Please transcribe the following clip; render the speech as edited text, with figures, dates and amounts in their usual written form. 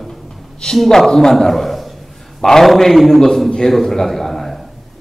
신과 구만 다뤄요. 마음에 있는 것은 계로 들어가지가 않아요.